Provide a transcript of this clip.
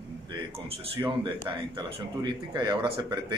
De concesión de esta instalación turística y ahora se pretende.